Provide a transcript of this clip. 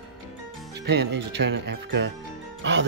Japan, Asia, China, Africa. Oh,